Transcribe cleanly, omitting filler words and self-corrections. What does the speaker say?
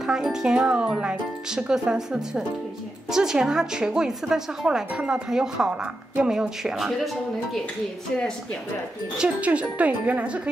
他一天要来吃个3、4次。之前他瘸过一次，但是后来看到他又好了，又没有瘸了。瘸的时候能点地，现在是点不了地。就是对，原来是可以。